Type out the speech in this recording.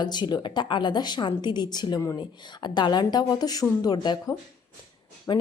লাগছিল, একটা আলাদা শান্তি দিচ্ছিল মনে। আর দালানটাও কত সুন্দর দেখো। মানে।